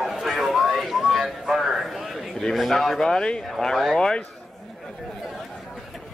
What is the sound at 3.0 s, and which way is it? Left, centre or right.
Speech, centre.